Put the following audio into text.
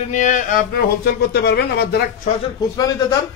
নিয়ে আপনারা হোলসেল করতে পারবেন। আবার যারা সরাসরি খুচরা নিতে চান।